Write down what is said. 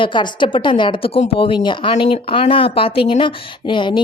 கஷ்டப்பட்டு அந்த இடத்துக்கும் போவீங்க. ஆனால் பார்த்தீங்கன்னா.